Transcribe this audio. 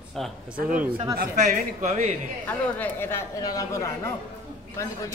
Ah, è stato lui. Raffaele, vieni qua, vieni. Allora era lavorare, no? Quando con gli